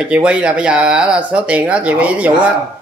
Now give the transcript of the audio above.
Chị Quy là bây giờ số tiền đó chị Quy ví dụ á.